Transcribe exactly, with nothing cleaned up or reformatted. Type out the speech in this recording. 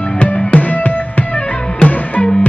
(no speech)